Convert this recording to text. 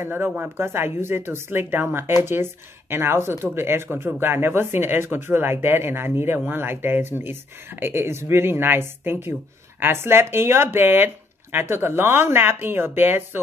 Another one because I use it to slick down my edges, and I also took the edge control because I never seen an edge control like that, and I needed one like that. It's really nice. Thank you. I slept in your bed. I took a long nap in your bed. So.